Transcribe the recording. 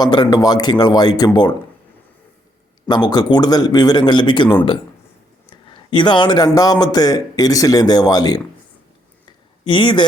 12 വാക്യങ്ങൾ വായിക്കുമ്പോൾ നമുക്ക് കൂടുതൽ വിവരങ്ങൾ ലഭിക്കുന്നുണ്ട്. ഇതാണ് രണ്ടാമത്തെ യെരുശലേം ദേവാലയം. ഈ